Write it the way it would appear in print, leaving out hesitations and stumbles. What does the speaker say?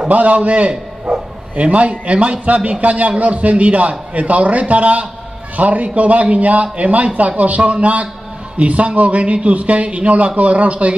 Badaude, emaitza bikainak lortzen dira eta horretara jarriko bagina emaitzak oso onak izango genituzke inolako erraustegi.